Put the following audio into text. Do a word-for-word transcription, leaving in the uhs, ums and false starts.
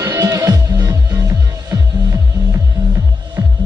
(no speech)